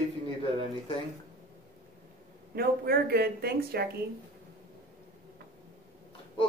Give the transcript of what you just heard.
If you needed anything. Nope, we're good. Thanks, Jackie. Well,